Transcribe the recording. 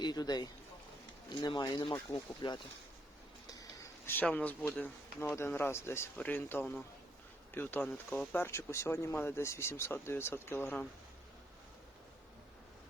І людей немає, нема кому купляти. Ще в нас буде на один раз десь орієнтовно півтони такого перчику. Сьогодні мали десь 800-900 кг.